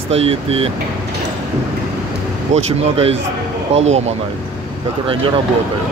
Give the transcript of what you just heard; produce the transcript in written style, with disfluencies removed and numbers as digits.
Стоит и очень много из поломанной, которая не работает.